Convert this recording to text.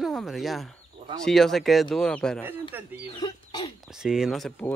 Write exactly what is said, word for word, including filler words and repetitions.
No, hombre, ya. Sí, yo sé que es duro, pero... Es entendible. Sí, no se pudo.